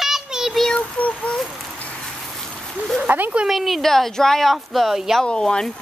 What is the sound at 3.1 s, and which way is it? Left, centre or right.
Speech, right.